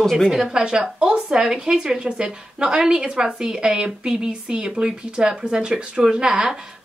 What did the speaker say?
It's been a pleasure. Also, in case you're interested, not only is Radzy a BBC Blue Peter presenter extraordinaire,